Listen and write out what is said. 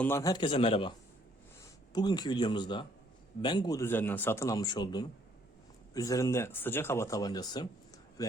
Ondan herkese merhaba. Bugünkü videomuzda Banggood üzerinden satın almış olduğum üzerinde sıcak hava tabancası ve